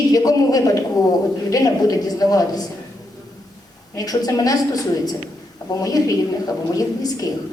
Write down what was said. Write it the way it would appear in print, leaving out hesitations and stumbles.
В якому випадку от людина буде дізнаватися? Ну, якщо це мене стосується, або моїх рідних, або моїх близьких.